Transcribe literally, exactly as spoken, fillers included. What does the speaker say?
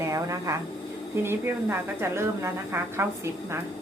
แล้วนะคะ ทีนี้พี่วันทาก็จะเริ่มแล้วนะคะ เข้าซิปนะ